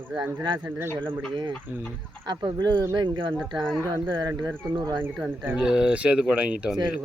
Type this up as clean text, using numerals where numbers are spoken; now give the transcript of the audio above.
5 நாள் சென்று தான் சொல்ல முடியும். அப்போ விழுகுமே இங்கே வந்துட்டான். இங்கே வந்து 2 பேர் 90 வாங்கிட்டு வந்துட்டாங்க. இங்கே சேது கொடங்கிட்ட வந்து. சேது.